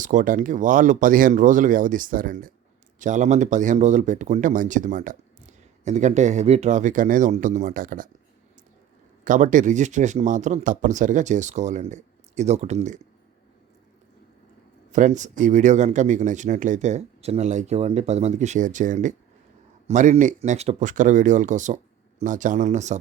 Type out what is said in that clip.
చేసుకోవటానికి వాళ్ళు 15 రోజులు వ్యవధిస్తారండి. చాలామంది 15 రోజులు పెట్టుకుంటే మంచిది మాట. ఎందుకంటే హెవీ ట్రాఫిక్ అనేది ఉంటుందన్నమాట అక్కడ. కాబట్టి రిజిస్ట్రేషన్ మాత్రం తప్పనిసరిగా చేసుకోవాలండి. ఇదొకటి ఉంది. ఫ్రెండ్స్, ఈ వీడియో కనుక మీకు నచ్చినట్లయితే చిన్న లైక్ ఇవ్వండి, 10 మందికి షేర్ చేయండి. మరిన్ని నెక్స్ట్ పుష్కర వీడియోల కోసం నా ఛానల్ను.